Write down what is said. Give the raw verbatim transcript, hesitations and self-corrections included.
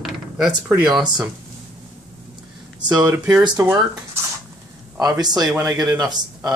That's pretty awesome. So it appears to work. Obviously, when I get enough uh,